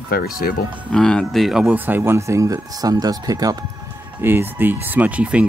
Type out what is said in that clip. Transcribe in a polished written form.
Very suitable. I will say one thing that the sun does pick up is the smudgy finger.